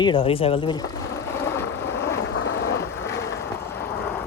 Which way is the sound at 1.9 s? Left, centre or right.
Left.